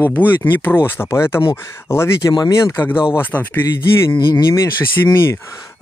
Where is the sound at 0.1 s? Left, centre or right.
Left.